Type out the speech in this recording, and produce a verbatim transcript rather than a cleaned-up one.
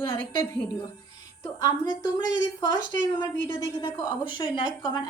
আরেকটা ভিডিও। তো আমরা তোমরা যদি ফার্স্ট টাইম আমার ভিডিও দেখে থাকো, অবশ্যই লাইক, কমেন্ট।